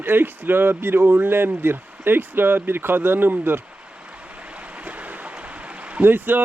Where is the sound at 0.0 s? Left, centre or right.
Right.